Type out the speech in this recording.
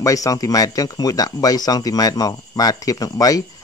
3សង់ទីម៉ែត្រអញ្ចឹងក្មួយដាក់3សង់ទីម៉ែត្រមកបាទធៀបនឹង3។